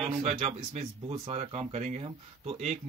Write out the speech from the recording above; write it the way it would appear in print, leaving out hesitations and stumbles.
मानूंगा जब इसमें बहुत सारा काम करेंगे हम तो एक।